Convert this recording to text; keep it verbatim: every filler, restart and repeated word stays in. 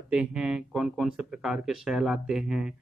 आते हैं, कौन कौन से प्रकार के शैल आते हैं।